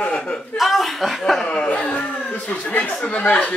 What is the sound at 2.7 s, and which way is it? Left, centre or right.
Speech, left.